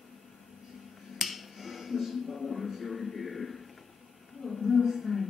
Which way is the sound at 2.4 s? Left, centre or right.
Centre.